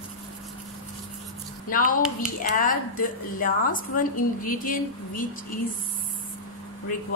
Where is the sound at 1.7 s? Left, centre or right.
Left.